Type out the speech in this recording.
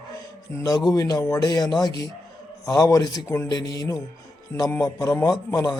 ನಗುವಿನ ಒಡೆಯನಾಗಿ ಆವರಿಸಿಕೊಂಡೆ ನೀನು ನಮ್ಮ ಪರಮಾತ್ಮನಾಗಿ.